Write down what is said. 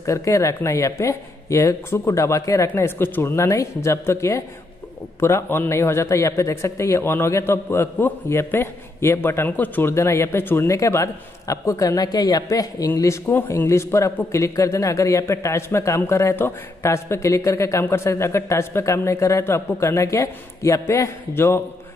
करके रखना है। यहाँ पे ये इसको दबा के रखना, इसको चूड़ना नहीं जब तक ये पूरा ऑन नहीं हो जाता। यहाँ पे देख सकते हैं ये ऑन हो गया, तो आपको यहाँ पे ये बटन को छोड़ देना। यहाँ पे छोड़ने के बाद आपको करना क्या है, यहाँ पे इंग्लिश पर आपको क्लिक कर देना। अगर यहाँ पे टच में काम कर रहा है तो टच पे क्लिक करके काम कर सकते हैं। अगर टच पे काम नहीं कर रहा है तो आपको करना क्या है, यहाँ पे जो